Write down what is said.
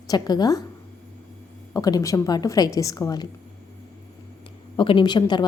చక్కగా ఒక నిమిషం పాటు ఫ్రై చేసుకోవాలి. ఒక నిమిషం తర్వాత.